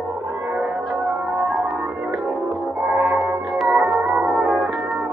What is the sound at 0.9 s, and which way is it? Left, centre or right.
Music, centre.